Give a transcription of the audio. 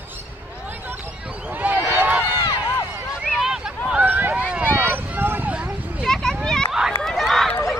Jack, I'm here.